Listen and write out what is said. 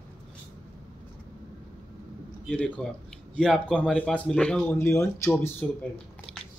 ये देखो आप, ये आपको हमारे पास मिलेगा ओनली ऑन 2400 रुपये में।